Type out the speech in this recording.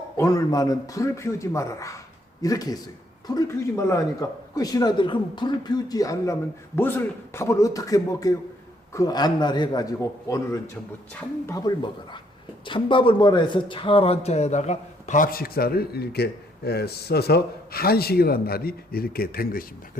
오늘만은 불을 피우지 말아라. 이렇게 했어요. 불을 피우지 말라 하니까 그 신하들이 그럼 불을 피우지 않으려면 무엇을 밥을 어떻게 먹게요? 그 안날 해가지고 오늘은 전부 찬밥을 먹어라. 찬밥을 먹어라 해서 찰 한자에다가 밥 식사를 이렇게 써서 한식이라는 날이 이렇게 된 것입니다.